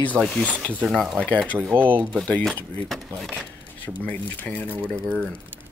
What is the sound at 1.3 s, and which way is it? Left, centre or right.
Speech, left.